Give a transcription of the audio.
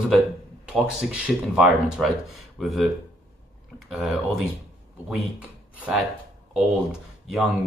That toxic shit environment, right? With all these weak, fat, old, young.